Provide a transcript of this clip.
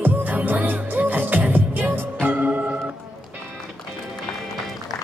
I want it, I got it.